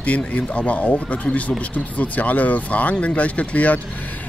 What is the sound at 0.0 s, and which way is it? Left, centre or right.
Speech, left.